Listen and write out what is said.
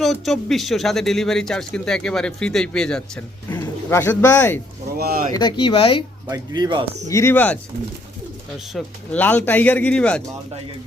2400, সাথে delivery charge কিন্তু একেবারে ফ্রিতেই পেয়ে যাচ্ছেন। রাশেদ ভাই, বড় ভাই। এটা কি ভাই? ভাই, গিরিবাজ। গিরিবাজ। দর্শক, লাল টাইগার গিরিবাজ। লাল টাইগার।